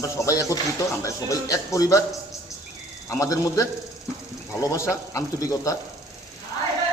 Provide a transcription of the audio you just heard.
সবাই একত্রিত, আমরা সবাই এক পরিবার। আমাদের মধ্যে ভালোবাসা, আন্তরিকতা।